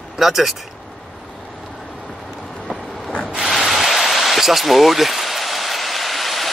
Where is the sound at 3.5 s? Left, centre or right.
Centre.